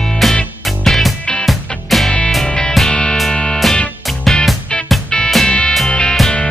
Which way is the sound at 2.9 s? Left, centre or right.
Centre.